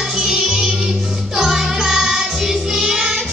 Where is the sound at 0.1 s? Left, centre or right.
Centre.